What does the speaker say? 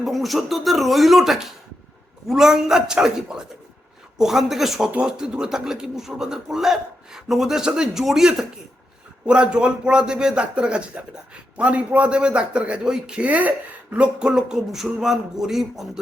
বংশধরদের রইলটা কি? কুলাঙ্গার ছাড়া কি বলা যাবে? ওখান থেকে শতহস্তি দূরে থাকলে কি মুসলমানদের কল্যাণ? না ওদের সাথে জড়িয়ে থাকে? ওরা জল পড়া দেবে, ডাক্তারের কাছে যাবে না, পানি পড়া দেবে, ডাক্তারের কাছে। ওই খেয়ে লক্ষ লক্ষ মুসলমান গরিব অন্ধ।